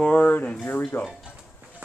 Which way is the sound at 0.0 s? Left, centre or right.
Left.